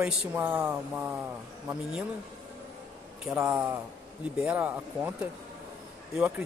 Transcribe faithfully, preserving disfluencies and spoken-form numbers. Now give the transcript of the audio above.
Conheci uma, uma, uma menina que ela libera a conta. Eu acredito.